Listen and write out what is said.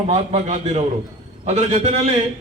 ಮಹಾತ್ಮ ಗಾಂಧಿರವರು. ಅದರ ಜೊತೆಯಲ್ಲಿ.